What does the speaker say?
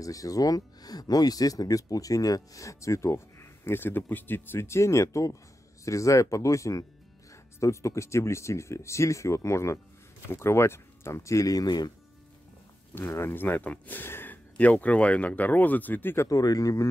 За сезон, но, естественно, без получения цветов. Если допустить цветение, то, срезая под осень, остаются только стебли сильфии. Сильфии вот можно укрывать там те или иные, не знаю, там, я укрываю иногда розы, цветы, которые